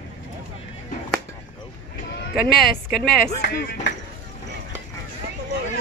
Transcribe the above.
Good miss, good miss.